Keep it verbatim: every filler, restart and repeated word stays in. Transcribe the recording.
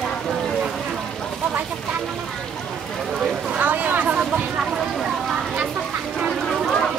បងបាយចាប់ចានមកណាឲ្យឈរនៅមុខខ្លាំង។